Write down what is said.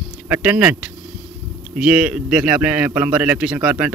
Attendant, ये देख लें आपने, plumber, electrician, carpenter.